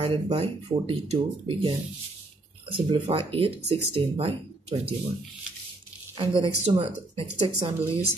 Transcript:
Divided by 42, we can simplify it 16 by 21. And the next example is